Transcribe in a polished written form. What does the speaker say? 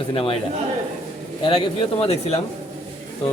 Cinema এটা। এর আগে প্রিয়তমা দেখছিলাম। তো।